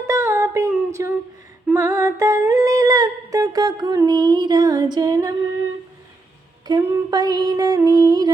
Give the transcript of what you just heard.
తాపించు మా తల్లి లత్తుకకు నీరాజనం, కెంపైన.